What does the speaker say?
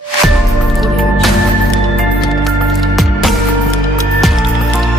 Audio Jungle.